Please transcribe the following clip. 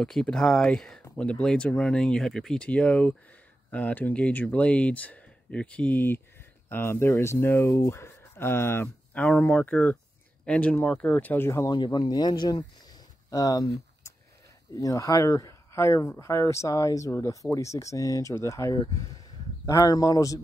Keep it high when the blades are running. You have your PTO to engage your blades, your key. There is no hour marker, engine marker tells you how long you're running the engine. You know, higher size, or the 46 inch, or the higher models.